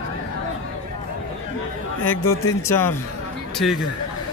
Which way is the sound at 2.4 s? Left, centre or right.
Centre.